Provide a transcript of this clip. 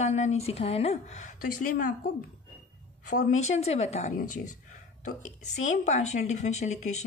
नहीं सिखाया ना, तो इसलिए मैं आपको फॉर्मेशन से बता रही हूँ चीज़। तो same partial differential equation.